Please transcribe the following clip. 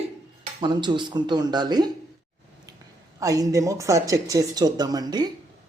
మనం చూసుకుంటూ ఉండాలి. అయిందేమో ఒకసారి చెక్ చేసి చూద్దామండి.